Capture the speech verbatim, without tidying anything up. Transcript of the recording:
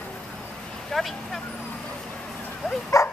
Darby, come. Darby.